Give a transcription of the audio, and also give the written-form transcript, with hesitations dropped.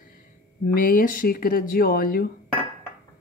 Meia xícara de óleo.